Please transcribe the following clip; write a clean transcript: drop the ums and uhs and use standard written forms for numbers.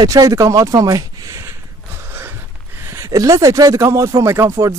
At last I try to come out from my comfort